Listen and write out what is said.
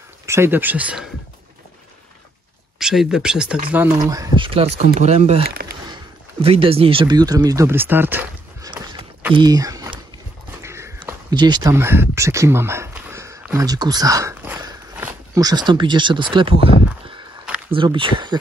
Przejdę przez tak zwaną Szklarską Porębę. Wyjdę z niej, żeby jutro mieć dobry start. I gdzieś tam przekimam na dzikusa. Muszę wstąpić jeszcze do sklepu, zrobić.